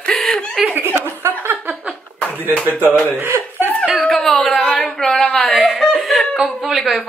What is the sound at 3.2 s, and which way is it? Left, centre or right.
Speech, right.